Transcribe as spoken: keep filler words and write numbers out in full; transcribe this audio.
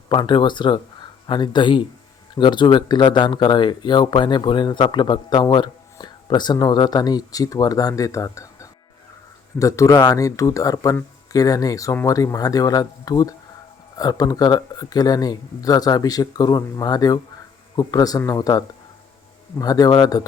पांढरे वस्त्र आणि दही गरजू व्यक्तीला दान करावे. या उपायाने भोलेनाथ आपल्या भक्तांवर प्रसन्न होतात आणि इच्छित वरदान देतात. धतुरा आणि दूध अर्पण केल्याने, सोमवारी महादेवाला दूध अर्पण कर केल्याने, दुधाचा अभिषेक करून महादेव खूप प्रसन्न होतात. महादेवाला धतुरा.